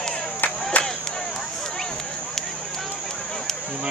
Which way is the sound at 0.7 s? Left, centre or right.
Left.